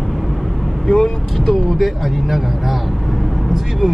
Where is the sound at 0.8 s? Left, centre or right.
Centre.